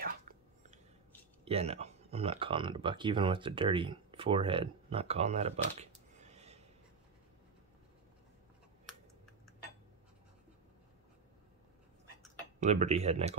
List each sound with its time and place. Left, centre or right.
1.4 s speech: centre
12.5 s speech: right